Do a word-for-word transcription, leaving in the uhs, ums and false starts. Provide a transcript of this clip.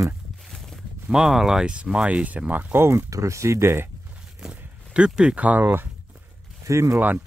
Maalaismaisema, countryside, typical Finland.